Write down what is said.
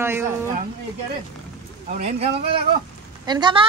रह्यो। के अरे? अब हेन्खामा कताको? हेन्खामा।